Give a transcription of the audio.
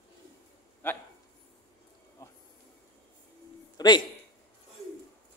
Đấy. Tập đi.